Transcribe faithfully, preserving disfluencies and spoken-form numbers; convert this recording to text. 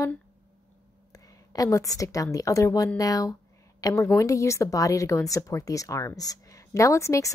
And let's stick down the other one now. And we're going to use the body to go and support these arms. Now let's make some